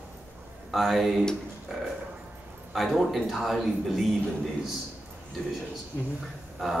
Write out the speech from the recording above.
I don't entirely believe in these divisions.